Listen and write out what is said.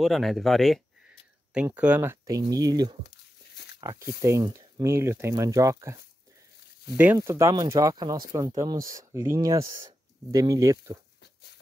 Né, de varê. Tem cana, tem milho. Aqui tem milho, tem mandioca. Dentro da mandioca nós plantamos linhas de milheto.